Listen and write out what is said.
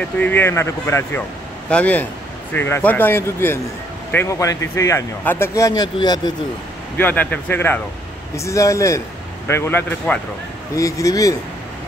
Estoy bien en la recuperación. ¿Está bien? Sí, gracias. ¿Cuántos años tú tienes? Tengo 46 años. ¿Hasta qué año estudiaste tú? Yo hasta tercer grado. ¿Y si sabes leer? Regular 3-4. ¿Y escribir?